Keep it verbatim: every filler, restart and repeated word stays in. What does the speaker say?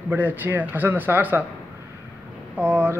बड़े अच्छे हैं, हसन निसार साहब। और।